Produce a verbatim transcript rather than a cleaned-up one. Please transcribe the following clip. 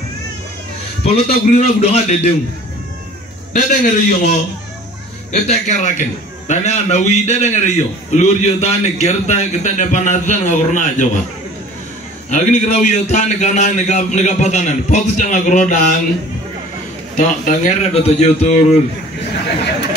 Polota kurina kudonga dedeng. Dedeng ere yongo. Ete kerakin. Tane anawi dedeng ere yo. Lur yo tane kerta kita depan atan ngakurna aja ka. Agini kirawi yo tane kana ni ka ni kapatanan. Pot changa krodang. Ta tangere beto jo turun.